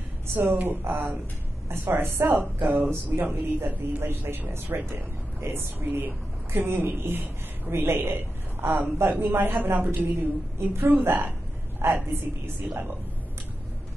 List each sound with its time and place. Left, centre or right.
0.3 s a woman's voice: right
0.6 s speech: right
2.3 s speech: right
11.8 s a woman's voice: right
12.7 s speech: right